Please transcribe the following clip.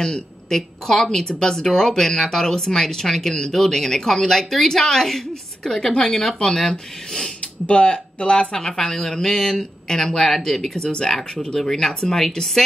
And they called me to buzz the door open, and I thought it was somebody just trying to get in the building, and they called me like 3 times because I kept hanging up on them. But the last time I finally let them in, and I'm glad I did because it was an actual delivery, not somebody just